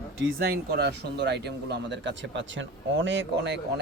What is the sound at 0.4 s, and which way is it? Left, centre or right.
Speech, right.